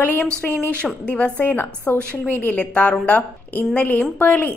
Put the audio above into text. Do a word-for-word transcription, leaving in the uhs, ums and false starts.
പേളിയും ശ്രീനീഷും ദിവസേന സോഷ്യൽ മീഡിയയിൽ എത്താറുണ്ട്. ഇന്നലെയും പേളി.